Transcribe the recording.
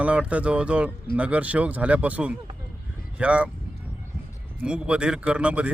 मला वाटतं जवळजवळ नगरसेवक झाल्यापासून ह्या मूकबधीर कर्णबधीर.